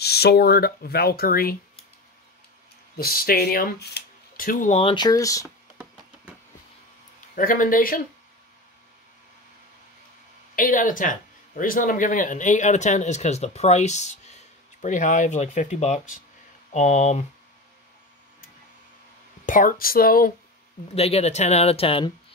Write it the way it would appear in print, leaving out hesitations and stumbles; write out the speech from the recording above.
Sword Valkyrie. The stadium. Two launchers. Recommendation? 8 out of 10. The reason that I'm giving it an 8 out of 10 is because the price is pretty high. It was like 50 bucks. Parts, though, they get a 10 out of 10.